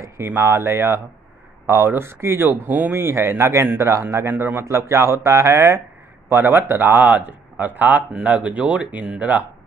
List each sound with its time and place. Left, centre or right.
0.0 s speech: right
6.2 s speech: right